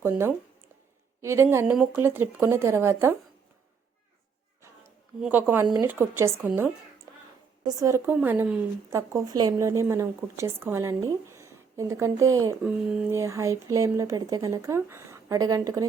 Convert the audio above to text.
కుందాం. ఈ విధంగా అన్ని ముక్కలు త్రిప్పుకున్న తర్వాత ఇంకొక 1 మినిట్ కుక్ చేసుకుందాం. వరకు మనం తక్కువ ఫ్లేమ్లోనే మనం కుక్ చేసుకోవాలండి. ఎందుకంటే హై ఫ్లేమ్లో పెడితే కనుక అడుగంటుకునే.